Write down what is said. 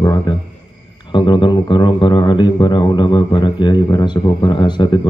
Ba'da. Hadratul Mukarram, para alim, para ulama, para kiai, para sepuh, para asatid.